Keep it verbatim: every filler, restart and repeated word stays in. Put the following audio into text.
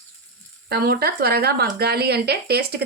Tomato త్వరగా మగ్గాలి అంటే టేస్ట్కి.